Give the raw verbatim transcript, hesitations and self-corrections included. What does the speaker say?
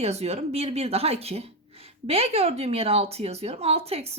Yazıyorum. bir, bir daha iki. B gördüğüm yere altı yazıyorum. altı eksi